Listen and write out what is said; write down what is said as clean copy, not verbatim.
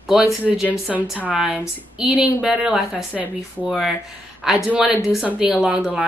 Going to the gym sometimes, eating better, like I said before. I do want to do something along the lines.